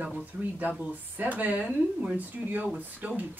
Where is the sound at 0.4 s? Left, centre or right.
Right.